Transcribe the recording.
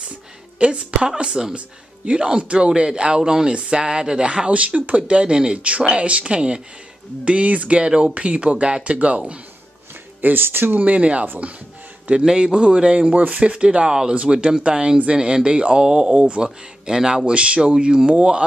It's possums. You don't throw that out on the side of the house. You put that in a trash can. These ghetto people got to go. It's too many of them. The neighborhood ain't worth $50 with them things in it, and they all over. And I will show you more.